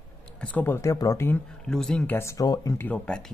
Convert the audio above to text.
इसको बोलते हैं protein losing gastro इंटीरोपैथी।